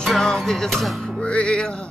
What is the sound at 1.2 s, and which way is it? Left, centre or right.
Music, left.